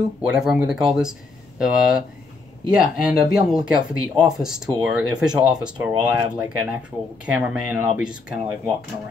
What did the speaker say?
Whatever I'm going to call this. Yeah, and be on the lookout for the office tour, the official office tour, where I'll have like an actual cameraman and I'll be just kind of like walking around.